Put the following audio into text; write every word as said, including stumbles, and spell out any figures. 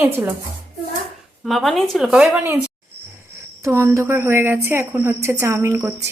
বানিয়েছিল মা বানিয়েছিল, কবে বানিয়েছিল? তো অন্ধকার হয়ে গেছে, এখন হচ্ছে চাউমিন করছি।